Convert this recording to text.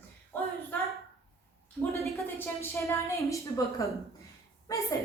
O yüzden burada dikkat edeceğim şeyler neymiş bir bakalım. Mesela